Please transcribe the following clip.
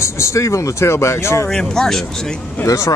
Steve on the tailback. You are impartial, see? That's right.